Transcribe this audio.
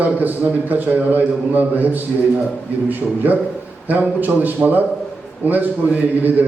Arkasına birkaç ay arayla bunlar da hepsi yayına girmiş olacak. Hem bu çalışmalar UNESCO ile ilgili de.